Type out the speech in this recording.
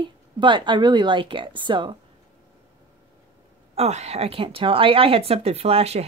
But I really like it. So, oh, I can't tell. I had something flash